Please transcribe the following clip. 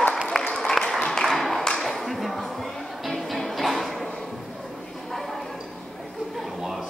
A lot of